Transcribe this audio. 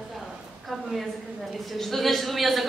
Как вы меня заказали? Что значит вы меня заказали?